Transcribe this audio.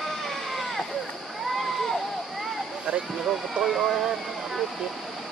រិចរកកតុយអើយអត់ទៀត។